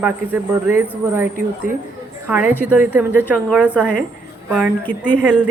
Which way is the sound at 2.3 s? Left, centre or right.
Centre.